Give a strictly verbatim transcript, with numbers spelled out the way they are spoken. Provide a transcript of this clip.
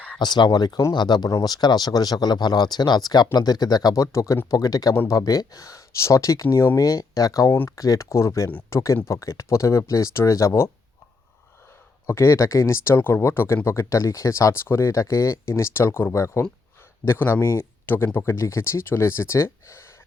আসসালামু আলাইকুম, আদাব, নমস্কার। আশা করি সকলে ভালো আছেন। আজকে আপনাদেরকে দেখাবো টোকেন পকেটে কেমনভাবে সঠিক নিয়মে অ্যাকাউন্ট ক্রিয়েট করবেন। টোকেন পকেট প্রথমে প্লে স্টোরে যাব। ওকে, এটাকে ইনস্টল করব। টোকেন পকেটটা লিখে সার্চ করে এটাকে ইনস্টল করব। এখন দেখুন, আমি টোকেন পকেট লিখেছি, চলে এসেছে।